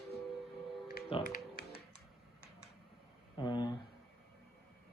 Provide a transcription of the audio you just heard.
Так.